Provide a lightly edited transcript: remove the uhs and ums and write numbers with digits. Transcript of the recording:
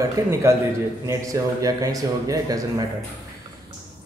करके निकाल दीजिए, नेट से हो गया, कहीं से हो गया, it doesn't matter.